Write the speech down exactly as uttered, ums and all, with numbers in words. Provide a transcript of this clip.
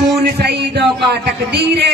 खून शहीदों का तकदीर।